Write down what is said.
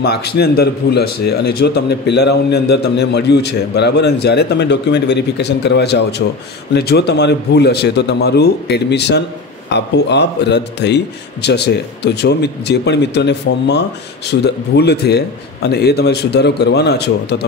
માર્ક્સની અંદર ભૂલ હશે અને જો તમને પહેલા રાઉન્ડની અંદર તમને મળ્યું છે, બરાબર, અને જ્યારે તમે ડોક્યુમેન્ટ વેરિફિકેશન કરવા જાઓ છો અને જો તમારે ભૂલ હશે તો તમારું એડમિશન આપોઆપ રદ થઈ જશે. તો જો જે પણ મિત્રોને ફોર્મમાં ભૂલ છે અને એ તમે સુધારો કરવાના છો તો.